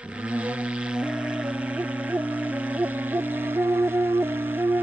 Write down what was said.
(no speech)